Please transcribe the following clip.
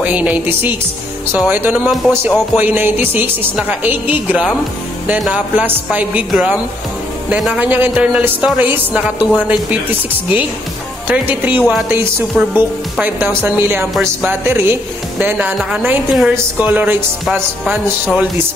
A96. So ito naman po si Oppo A96 is naka 8 GB RAM, then plus 5 GB RAM. Then ang kanyang internal storage naka 256 GB, 33 wattage Superbook 5000 mAh battery, then naka 90 Hz color rate punch hole display.